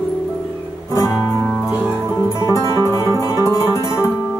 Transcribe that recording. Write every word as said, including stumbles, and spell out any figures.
(no speech)